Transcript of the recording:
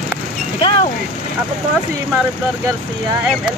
Ikaw! Ako po si Mariflor Garcia, ML.